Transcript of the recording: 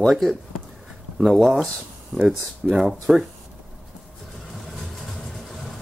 Like it, no loss. It's, you know, it's free.